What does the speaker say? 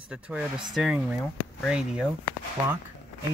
The Toyota steering wheel, radio, clock,